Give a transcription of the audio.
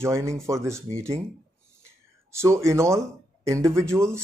Joining for this meeting. So in all, individuals.